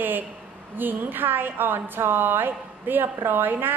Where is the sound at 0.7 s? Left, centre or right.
Right.